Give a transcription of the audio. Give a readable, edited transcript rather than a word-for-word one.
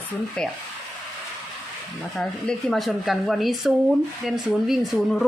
08 นะคะ เลขที่มาชนกันวันนี้ 0 เด่น 0 วิ่ง 0